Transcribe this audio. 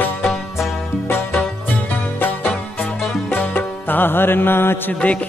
তাহার নাচ দেখি।